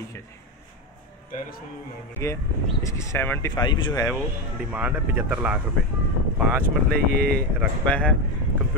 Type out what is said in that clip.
ठीक है जी। इसकी 75 जो है वो डिमांड है, 75 लाख रुपए। 5 मरले ये रकबा है।